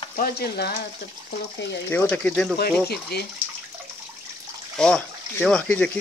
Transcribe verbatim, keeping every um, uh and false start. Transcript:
Pode ir lá, eu coloquei aí. Tem outra aqui dentro do coco. Ver. Ó, tem uma orquídea aqui.